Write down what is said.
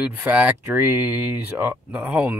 Factories, the whole